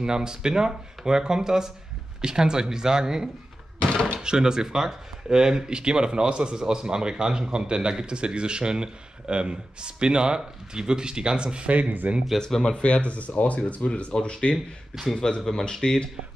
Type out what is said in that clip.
Namen Spinner. Woher kommt das? Ich kann es euch nicht sagen. Schön, dass ihr fragt. Ich gehe mal davon aus, dass es aus dem Amerikanischen kommt, denn da gibt es ja diese schönen Spinner, die wirklich die ganzen Felgen sind, dass wenn man fährt, dass es aussieht, als würde das Auto stehen, beziehungsweise wenn man steht.